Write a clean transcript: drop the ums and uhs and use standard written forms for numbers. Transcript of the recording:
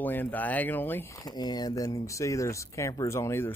In diagonally, and then you can see there's campers on either